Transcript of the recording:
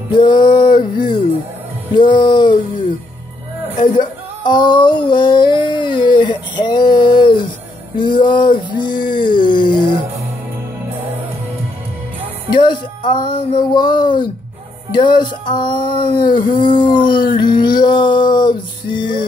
Love you, love you, and always love you. Guess I'm the one, guess I'm who loves you.